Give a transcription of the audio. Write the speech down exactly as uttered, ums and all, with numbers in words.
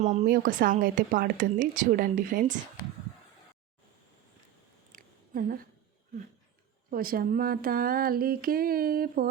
Mummy ఒక song అయితే పాడుతుంది, చూడండి ఫ్రెండ్స్. పోషమ్మ తల్లికి.